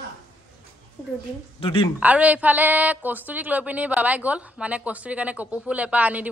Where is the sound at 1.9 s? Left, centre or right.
Centre.